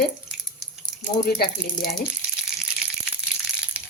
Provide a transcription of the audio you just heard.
मोहरी टाकलेली आहे.